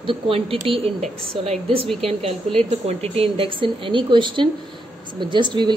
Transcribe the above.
the quantity index. So like this we can calculate the quantity index in any question. So, but just we will